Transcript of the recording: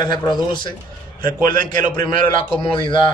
Reproduce. Recuerden que lo primero es la comodidad.